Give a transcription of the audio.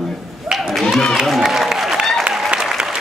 And we've never done that.